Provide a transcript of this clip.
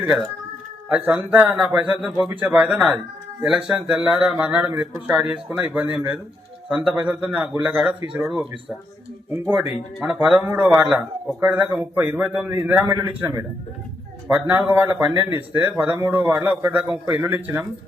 కదా, అది సొంత నా పైసలతో పోపించే బాధ్యత నాది. ఎలక్షన్ తెల్లారా మర్నాడు మీరు ఎప్పుడు స్టార్ట్ చేసుకున్నా ఇబ్బంది ఏం లేదు. సొంత పైసలతో నా గుళ్ళకాడ సీసీ రోడ్డు పోపిస్తా. ఇంకోటి, మన 13వ వార్ల ఒక్కడి దాకా 30 29 ఇందిరమ్మ ఇల్లులు ఇచ్చినాం మేడం. 14వ వార్ల 12 ఇస్తే 13వ వార్ల ఒక్కటి దాకా 30 ఇల్లులు ఇచ్చినాం.